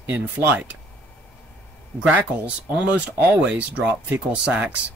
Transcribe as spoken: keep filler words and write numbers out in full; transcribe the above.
in flight. Grackles almost always drop fecal sacs.